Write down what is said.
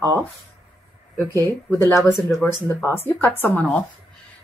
Off, okay, with the Lovers in reverse in the past. You cut someone off.